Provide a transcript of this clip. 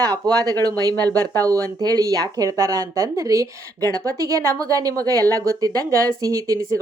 ಅಪವಾದಗಳು ಮೈ ಮೇಲೆ ಬರ್ತಾವು ಅಂತ ಹೇಳಿ ಯಾಕೆ ಹೇಳ್ತಾರ ಅಂತಂದ್ರಿ, ಗಣಪತಿಗೆ ನಮಗ ನಿಮಗ ಎಲ್ಲ ಗೊತ್ತಿದ್ದಂಗ ಸಿಹಿ ತಿನಿಸುಗಳು.